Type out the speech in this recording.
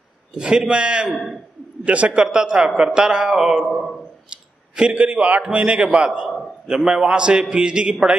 तो फिर मैं जैसे करता था करता रहा, और फिर करीब 8 महीने के बाद जब मैं वहाँ से पीएचडी की पढ़ाई।